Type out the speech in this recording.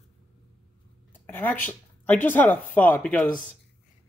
And I just had a thought because